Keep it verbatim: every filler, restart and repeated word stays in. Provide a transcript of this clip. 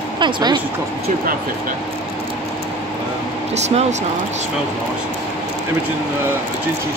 So Thanks, mate. This has cost me two pounds fifty. Um, It smells nice. Smells nice. Imogen, uh, Ginty.